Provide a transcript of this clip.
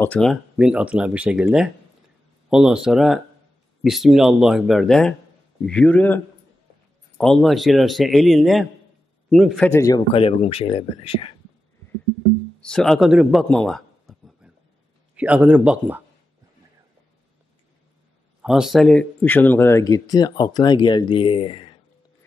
Atına, bin atına bir şekilde. Ondan sonra Bismillahirrahmanirrahim de yürü. Allah Celle sen elinle bunu fethedecek bu kale bugün bu şekilde böylece. Sen arkana dönüp bakma ama. Arkana dönüp bakma. Hazreti Ali 3 adım kadar gitti, aklına geldi.